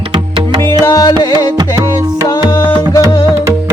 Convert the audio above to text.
मिळाले ते सांग.